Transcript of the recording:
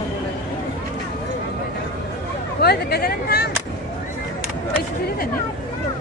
होय गजानन, थांब. पैसे दिले त्यांनी.